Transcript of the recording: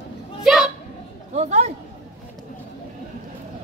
Siap. Selesai.